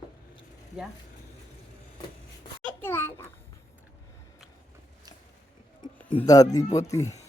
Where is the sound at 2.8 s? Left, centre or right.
Centre.